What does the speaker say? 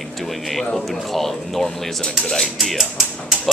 Doing a open call normally isn't a good idea.